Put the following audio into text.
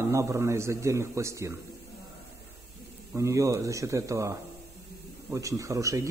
Набрана из отдельных пластин. У нее за счет этого очень хорошая.